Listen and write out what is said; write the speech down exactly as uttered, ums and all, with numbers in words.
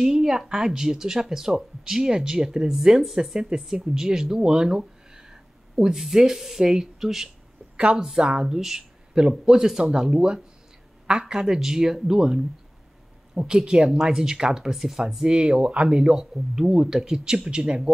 Dia a dia, tu já pensou? Dia a dia, trezentos e sessenta e cinco dias do ano, os efeitos causados pela posição da Lua a cada dia do ano. O que que é mais indicado para se fazer, a melhor conduta, que tipo de negócio.